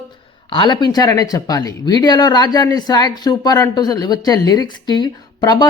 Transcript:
ఆలపించారనే చెప్పాలి. వీడియోలో రాజాని స్వాగ్ సూపర్ అంటూ వచ్చే లిరిక్స్కి ప్రభాస్.